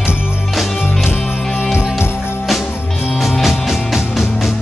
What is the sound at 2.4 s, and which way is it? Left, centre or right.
Music, centre.